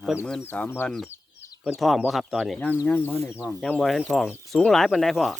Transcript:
53,000 เพิ่นท้องบ่ครับตอนนี้ ยังบ่ในท้อง ยังบ่ทันท้อง สูงหลายปานใดพ่อ